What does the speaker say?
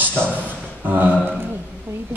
Stuff.